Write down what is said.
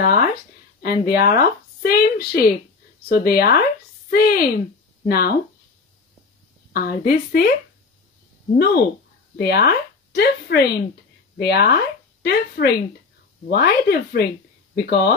Large and they are of same shape. So they are same. Now, are they same? No, they are different. They are different. Why different? Because